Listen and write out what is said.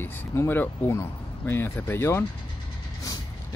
Número 1. Viene Cepellón.